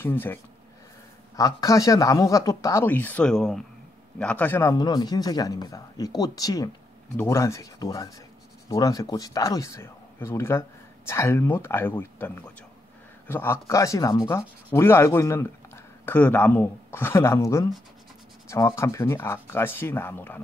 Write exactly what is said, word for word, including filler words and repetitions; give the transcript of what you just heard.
흰색. 아카시아 나무가 또 따로 있어요. 아카시아 나무는 흰색이 아닙니다. 이 꽃이 노란색이에요. 노란색. 노란색 꽃이 따로 있어요. 그래서 우리가 잘못 알고 있다는 거죠. 그래서 아까시 나무가 우리가 알고 있는 그 나무, 그 나무는 정확한 표현이 아까시 나무라는.